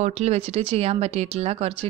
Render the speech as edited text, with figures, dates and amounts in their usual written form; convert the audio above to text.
ബോട്ടിൽ വെച്ചിട്ട് ചെയ്യാൻ പറ്റിയിട്ടുള്ള കുറച്ച്